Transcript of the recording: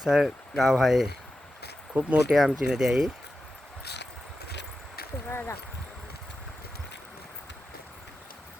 असं गाव आहे. खूप मोठी आमची नदी आहे.